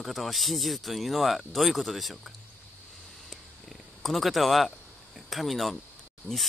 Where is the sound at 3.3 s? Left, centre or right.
Centre.